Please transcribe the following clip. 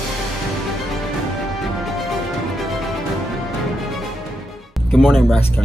Good morning, Braxton.